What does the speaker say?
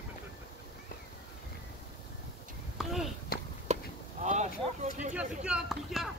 아, 비켜, 비켜, 비켜.